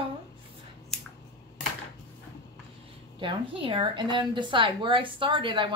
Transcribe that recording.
Down here, and then decide where I started. I